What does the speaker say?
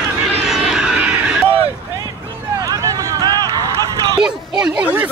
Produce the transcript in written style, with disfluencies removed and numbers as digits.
Oi, oi, oi.